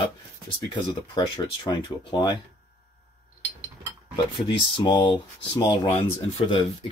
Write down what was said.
Just because of the pressure it's trying to apply. But for these small, small runs and for the